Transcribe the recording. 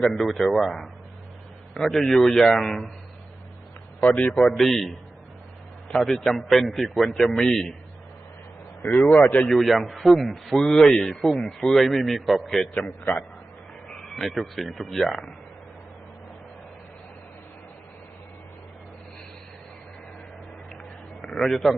กันดูเถอะว่า เราจะอยู่อย่าง พอดีพอดี เท่าที่จำเป็นที่ควรจะมี หรือว่าจะอยู่อย่างฟุ่มเฟือยฟุ่มเฟือยไม่มีขอบเขตจำกัด ในทุกสิ่งทุกอย่าง เราจะต้อง